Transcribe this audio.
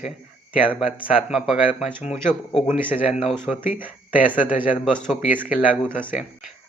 ત્યારબાદ સાતમા પગાર પંચ મુજબ 19,900થી 63,200 પે સ્કેલ લાગુ થશે.